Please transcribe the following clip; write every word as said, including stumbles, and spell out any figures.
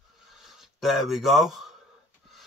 There we go.